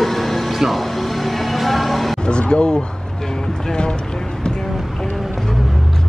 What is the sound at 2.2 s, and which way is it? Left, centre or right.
Speech, left.